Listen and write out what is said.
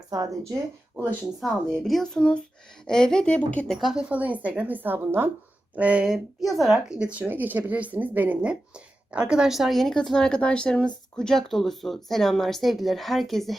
Sadece ulaşım sağlayabiliyorsunuz. Ve de Buketle Kahve Falı Instagram hesabından yazarak iletişime geçebilirsiniz benimle. Arkadaşlar, yeni katılan arkadaşlarımız kucak dolusu selamlar, sevgiler herkese.